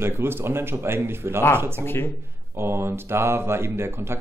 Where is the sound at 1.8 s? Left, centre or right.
Left.